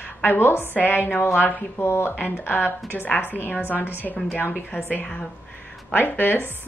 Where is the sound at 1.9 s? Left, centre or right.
Left.